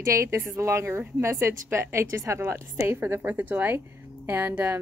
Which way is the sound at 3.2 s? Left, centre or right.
Right.